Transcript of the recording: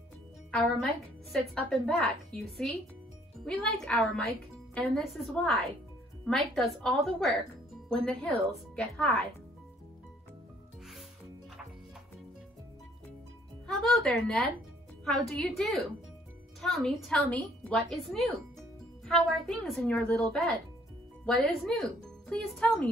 Our Mike sits up and back, you see. We like our Mike, and this is why. Mike does all the work when the hills get high. Hello there, Ned. How do you do? Tell me, tell me, what is new? How are things in your little bed? What is new? Please tell me.